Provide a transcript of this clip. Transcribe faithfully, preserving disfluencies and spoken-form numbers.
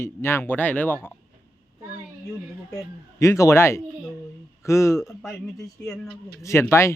ย่างบ่ได้เลยบ่ โอ้ยยืนก็บ่เป็น ยืนก็บ่ได้ โดย คือ คันไปมีแต่เชียนนะ เสียนไป